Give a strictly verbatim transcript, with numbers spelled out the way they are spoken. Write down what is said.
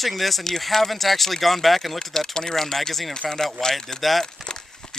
Watching this and you haven't actually gone back and looked at that twenty round magazine and found out why it did that,